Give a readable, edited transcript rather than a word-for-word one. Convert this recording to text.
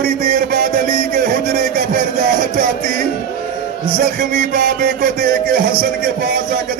थोड़ी देर बाद अली के हुजरे का पर्दा हटाती, जख्मी बाबे को दे के हसन के पास आकर।